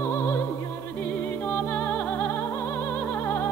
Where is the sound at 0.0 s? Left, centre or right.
Left.